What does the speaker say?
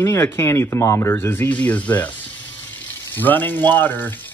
Cleaning a canning thermometer is as easy as this. Running water.